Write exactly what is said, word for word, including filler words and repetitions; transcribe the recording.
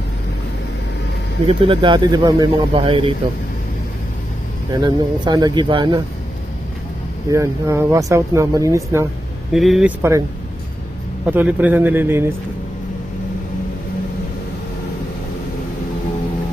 Hindi katulad dati, di ba, may mga bahay rito. Ayan, ano, kung saan nagiba na. Ayan, uh, wash out na, malinis na. Nililinis pa rin. Patuloy pa rin sa nililinis.